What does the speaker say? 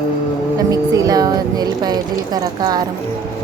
ఇట్లా మిక్సీలో ఎల్లిపాయ, జీలకర్ర, కారం.